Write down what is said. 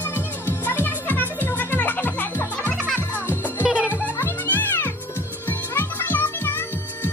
Sabi niya kasi sapatos, sinukat na malaki masyado sa sapatos, oh. Open mo na! Marami ka pang i-open, oh.